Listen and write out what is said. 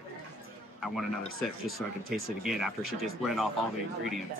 I want another sip just so I can taste it again after she just read off all the ingredients.